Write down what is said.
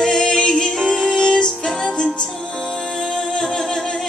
Is Valentine.